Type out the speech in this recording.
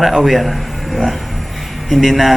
Aware, di ba? Hindi na.